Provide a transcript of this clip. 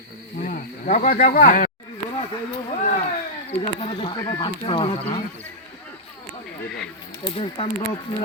এই যে আপনারা দেখতে পাচ্ছেন হাতি, এদের তাণ্ডব।